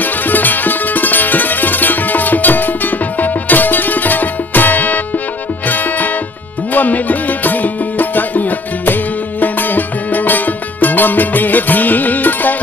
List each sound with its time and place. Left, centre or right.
0.0 s music: left